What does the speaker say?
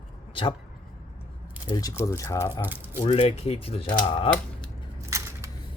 잡. LG 거도 잡. 아, 원래 KT도 잡.